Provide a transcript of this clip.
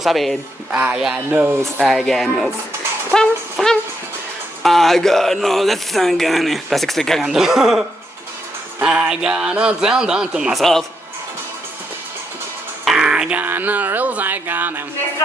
Saben. I got no, I got no. I got no, that's not gonna. Parece que estoy cagando. I got no tell down to myself. I got no rules, I got them.